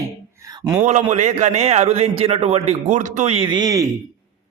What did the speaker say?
మూలము లేకనే అరుదించినటువంటి గుర్తు ఇది.